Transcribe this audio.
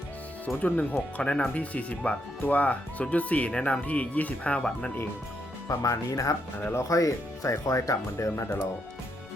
0.16เขาแนะนำที่ 40 วัตต์ ตัว 0.4 แนะนำที่ 25 วัตต์นั่นเอง ประมาณนี้นะครับเดี๋ยวเราค่อยใส่คอยกลับเหมือนเดิมนะเดี๋ยวเรา